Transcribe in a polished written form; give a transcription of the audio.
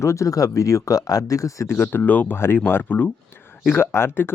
రోజులుగా వీరి యొక్క ఆర్థిక స్థితిగతుల్లో భారీ మార్పులు. ఇక ఆర్థిక